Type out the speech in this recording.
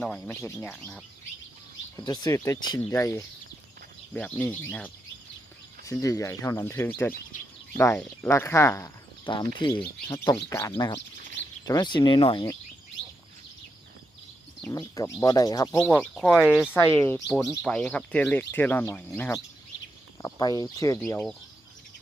น้อยมันเฮ็ดยากนะครับ ผมจะซื้อแต่ชิ้นใหญ่ แบบนี้นะครับ ชิ้นใหญ่ๆเท่านั้นถึงจะ ได้ราคาตามที่เราต้องการนะครับ จะไม่ชิ้นน้อยๆ มันก็บ่ได้ครับ เพราะว่าค่อยใส่ปนไปครับเทื่อเล็กเทื่อละหน่อยนะครับ เอาไปเทื่อเดียว